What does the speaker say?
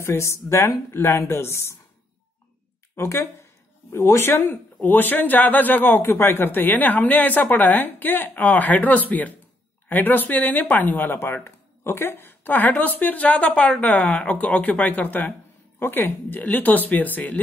Surface than land does. Okay, ocean ज्यादा जगह occupy करते हैं, यानी हमने ऐसा पढ़ा है कि हाइड्रोस्फीयर, हाइड्रोस्फीयर यानी पानी वाला पार्ट, ओके, तो हाइड्रोस्फीयर ज्यादा पार्ट ऑक्यूपाई करता है, ओके, लिथोस्फीयर से।